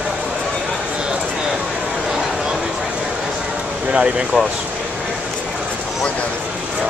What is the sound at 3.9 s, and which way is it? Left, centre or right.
Speech, right.